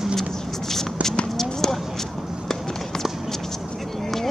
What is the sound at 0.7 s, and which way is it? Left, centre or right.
Shuffle, centre.